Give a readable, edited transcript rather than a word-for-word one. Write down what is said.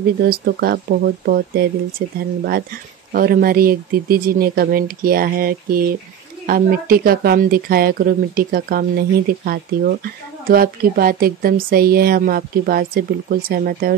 सभी दोस्तों का बहुत बहुत तहे दिल से धन्यवाद। और हमारी एक दीदी जी ने कमेंट किया है कि आप मिट्टी का काम दिखाया करो, मिट्टी का काम नहीं दिखाती हो। तो आपकी बात एकदम सही है, हम आपकी बात से बिल्कुल सहमत है। और।